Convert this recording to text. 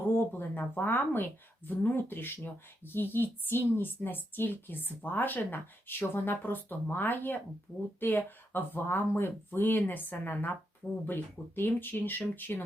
Зроблена вами внутрішньо, її цінність настільки зважена, що вона просто має бути вами винесена на публіку тим чи іншим чином.